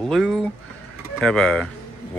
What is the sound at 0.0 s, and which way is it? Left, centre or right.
Speech, centre.